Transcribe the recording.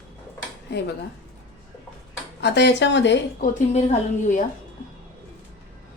हे बघा, आता याच्यामध्ये कोथिंबीर घालून घेऊया.